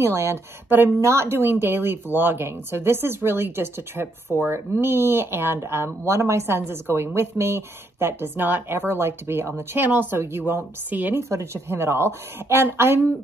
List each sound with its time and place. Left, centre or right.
0.0 s speech: right
10.9 s a woman's voice: right
11.1 s speech: right